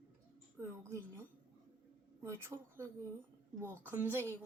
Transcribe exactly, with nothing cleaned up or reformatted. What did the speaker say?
왜 여기 있냐? 왜 초록색이에요? 뭐 금색이고.